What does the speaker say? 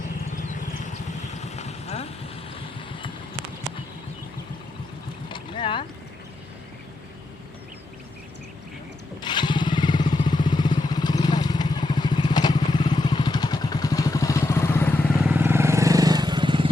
ఉన్నాయా?